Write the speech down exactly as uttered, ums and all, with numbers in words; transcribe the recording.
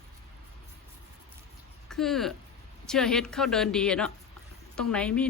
คือเชื้อเห็ดเขาเดินดีอะเนาะ ตรงไหนมี